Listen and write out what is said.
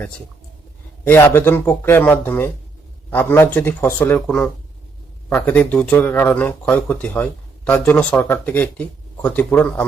গেছে। এই আবেদন প্রক্রিয়ার মাধ্যমে আপনার যদি ফসলের কোনো প্রাকৃতিক দুর্যোগের কারণে ক্ষয়ক্ষতি হয়, তার জন্য সরকার থেকে একটি ক্ষতিপূরণ।